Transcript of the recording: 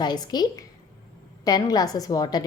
రైస్కి 10 glasses water.